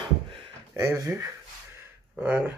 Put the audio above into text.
Vous avez vu? Voilà.